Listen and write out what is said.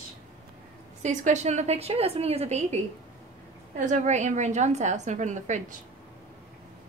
See Squish in the picture? That's when he was a baby. That was over at Amber and John's house in front of the fridge.